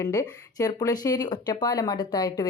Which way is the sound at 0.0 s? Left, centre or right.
Centre.